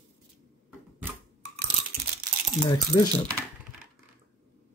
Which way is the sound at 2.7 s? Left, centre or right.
Centre.